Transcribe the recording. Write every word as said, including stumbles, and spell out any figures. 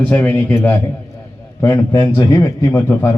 साहेब यांनी केलं आहे, पण त्यांचंही व्यक्तिमत्व फार.